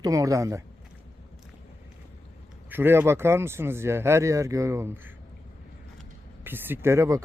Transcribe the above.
Oradan da. Şuraya bakar mısınız ya? Her yer göl olmuş. Pisliklere bak.